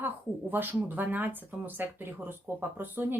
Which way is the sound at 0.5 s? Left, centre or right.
Right.